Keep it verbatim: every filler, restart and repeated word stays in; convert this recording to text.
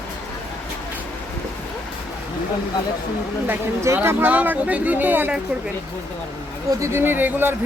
দেখেন, যেটা ভালো লাগবে দ্রুত অর্ডার করবেন। প্রতিদিনই রেগুলার।